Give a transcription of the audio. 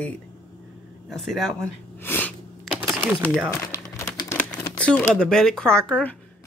Y'all see that one? Excuse me, y'all. Two of the Betty Crocker.